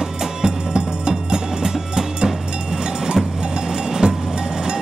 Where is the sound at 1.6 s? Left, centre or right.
Centre.